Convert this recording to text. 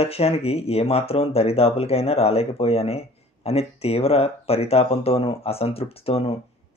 లక్ష్యానికి ఏమాత్రం దరిదాపులకైనా రాలేకపోయానే అని తీవ్ర పరితాపంతోనూ, అసంతృప్తితోనూ.